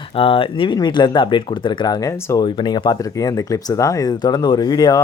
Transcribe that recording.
நிவின் வீட்டிலேருந்து அப்டேட் கொடுத்துருக்குறாங்க. ஸோ இப்போ நீங்கள் பார்த்துருக்கீங்க இந்த கிளிப்ஸ் தான். இது தொடர்ந்து ஒரு வீடியோவாக.